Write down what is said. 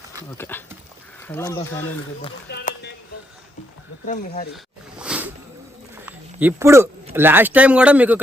Okay. ఇప్పుడు last time కూడా మీకు.